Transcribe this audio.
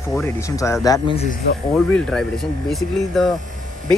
4 edition. So that means it's the all-wheel drive edition. Basically, the